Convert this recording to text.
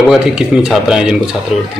लगभग कितनी छात्राएं हैं जिनको छात्रवृत्ति?